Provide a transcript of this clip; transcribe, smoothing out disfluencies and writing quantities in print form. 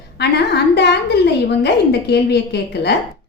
ஆனால் அந்த ஆங்கிளில் இவங்க இந்த கேள்வியை கேட்கல.